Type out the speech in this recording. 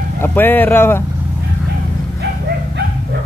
Ah, pues, Rafa.